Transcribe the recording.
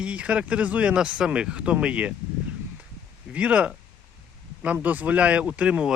І характеризує нас самих, хто ми є. Віра нам дозволяє утримувати.